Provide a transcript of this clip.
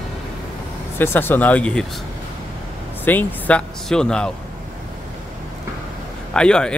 Sensacional, hein, guerreiros? Sensacional. Aí, ó,